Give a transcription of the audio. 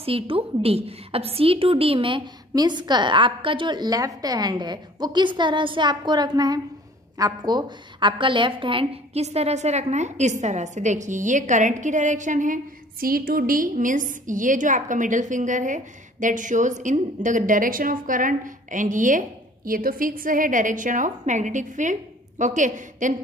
C to D। अब C to D में means आपका जो लेफ्ट हैंड है वो किस तरह से आपको रखना है, आपको आपका लेफ्ट हैंड किस तरह से रखना है, इस तरह से। देखिए ये करंट की डायरेक्शन है, C to D means ये जो आपका मिडल फिंगर है that shows in the direction of current, and ये तो फिक्स है direction of magnetic field. Okay, then।